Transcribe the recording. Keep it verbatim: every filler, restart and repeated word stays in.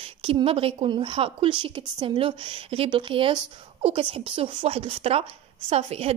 كما بغى يكون نوعها، كلشي كتستعملوه غير بالقياس وكتحبسوه في واحد الفترة صافي. هاد.